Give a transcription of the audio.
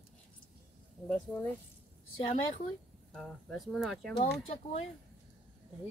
بس مونه؟ سیامه خوی؟ بس مونه آچم. با اون چه کنیم؟